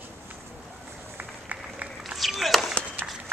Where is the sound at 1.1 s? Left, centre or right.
Right.